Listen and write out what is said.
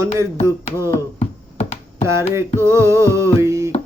মনের দুঃখ কারে কই।